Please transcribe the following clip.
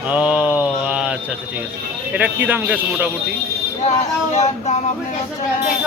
ও আচ্ছা আচ্ছা, ঠিক আছে। এটা কি দাম গেছে মোটামুটি? এর দাম আপনার হচ্ছে।